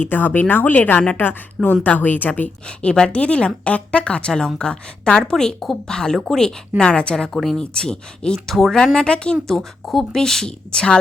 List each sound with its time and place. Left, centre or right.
0.0 s speech: left
2.6 s a woman's voice: centre
6.0 s a woman's voice: centre
8.5 s speech: centre
9.0 s speech: centre